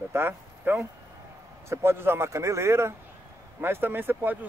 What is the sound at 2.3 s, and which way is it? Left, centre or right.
Speech, right.